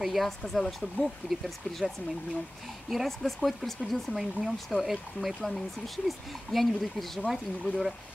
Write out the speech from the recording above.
Я сказала, что Бог будет распоряжаться моим днем. И раз Господь распорядился моим днем, что мои планы не совершились, я не буду переживать и не буду.